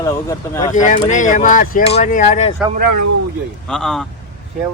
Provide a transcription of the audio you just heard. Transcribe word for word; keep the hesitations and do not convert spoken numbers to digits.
વગર તમે આ શાક બનાવી પછી એમ નહીં, નાખો. એમાં સેવાની હારે સમરણ હોવું જોઈએ. હા હા. સેવા.